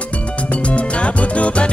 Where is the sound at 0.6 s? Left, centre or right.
Left.